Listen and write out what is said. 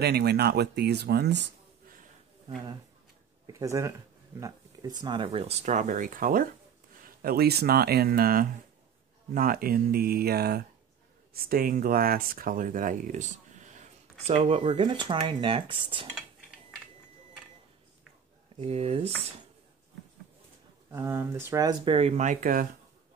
Anyway, not with these ones, because it's not a real strawberry color. At least not in the stained glass color that I use. So what we're going to try next is this raspberry mica.